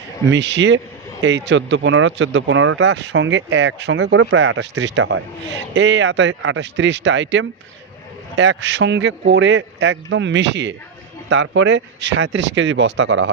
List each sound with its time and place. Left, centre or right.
0.3 s speech: right